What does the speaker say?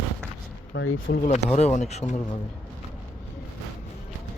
আপনার এই ফুলগুলো ধরে অনেক সুন্দরভাবে।